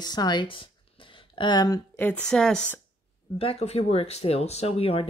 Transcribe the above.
Side. It says back of your work still, so we are.